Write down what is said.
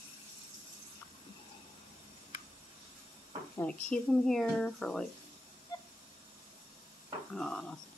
Gonna keep them here for like,